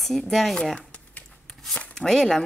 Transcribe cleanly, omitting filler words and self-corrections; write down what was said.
Ici derrière. Vous voyez, la